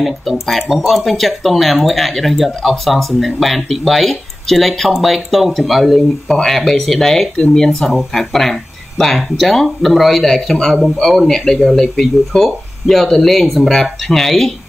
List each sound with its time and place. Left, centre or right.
0.0 s speech: centre